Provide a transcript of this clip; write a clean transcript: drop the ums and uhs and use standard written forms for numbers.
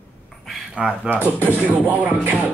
Alright, bro. So bitch nigga, why would I cap?